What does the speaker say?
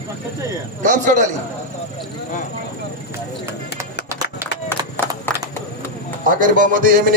Claps కొట్టాలి. ఆఖరి బహుమతి ఏమి?